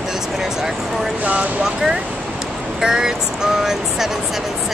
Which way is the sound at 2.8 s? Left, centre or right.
Centre.